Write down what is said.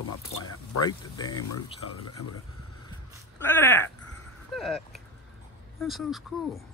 My plant. Break the damn roots out of it. Look at that. Look. That's so cool.